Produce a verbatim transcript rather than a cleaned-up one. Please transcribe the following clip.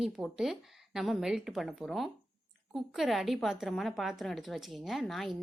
போட்டு நம்ம மெல்ட் பண்ண போகிறோம். குக்கர் அடி பாத்திரமான பாத்திரம் எடுத்து வச்சுக்கோங்க. நான்.